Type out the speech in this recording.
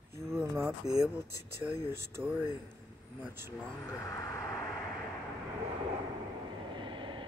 You will not be able to tell your story much longer.